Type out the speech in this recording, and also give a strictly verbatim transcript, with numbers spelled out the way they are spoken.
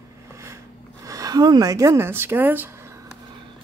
Oh my goodness, guys.